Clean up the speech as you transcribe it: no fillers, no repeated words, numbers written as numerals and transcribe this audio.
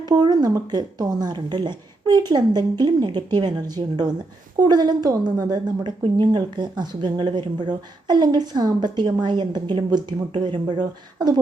എപ്പോഴും നമുക്ക് തോന്നാറുണ്ടല്ലേ, വീട്ടിലെന്തെങ്കിലും negative energy ഉണ്ടോ എന്ന്. കൂടുതലും തോന്നുന്നത് നമ്മുടെ കുഞ്ഞുങ്ങൾക്ക് അസുഖങ്ങൾ വരുമ്പോഴോ അല്ലെങ്കിൽ സാമ്പത്തികമായി എന്തെങ്കിലും ബുദ്ധിമുട്ട് വരുമ്പോഴോ അതുപോലെ.